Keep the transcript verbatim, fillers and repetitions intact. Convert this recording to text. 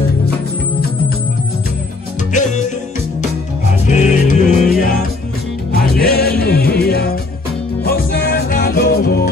Hallelujah, hallelujah, Hosanna lówó.